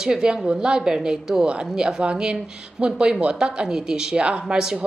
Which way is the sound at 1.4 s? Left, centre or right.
Right.